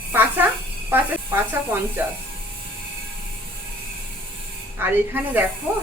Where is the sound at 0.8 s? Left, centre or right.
Centre.